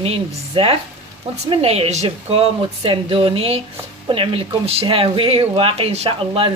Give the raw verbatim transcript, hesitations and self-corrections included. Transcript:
بزاف، ونتمنى يعجبكم وتساندوني ونعمل لكم الشهاوي، وباقي ان شاء الله.